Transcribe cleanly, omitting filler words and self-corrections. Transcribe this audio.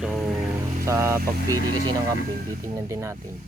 So sa pagpili kasi ng kambing, titingnan din natin.